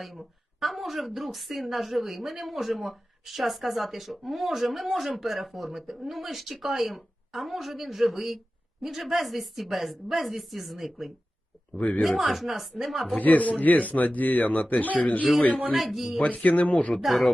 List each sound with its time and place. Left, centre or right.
0.0 s a woman's voice: centre
11.8 s speech: left
12.0 s a woman's voice: centre
13.1 s speech: left
15.7 s a woman's voice: centre
16.1 s speech: left
16.9 s a woman's voice: centre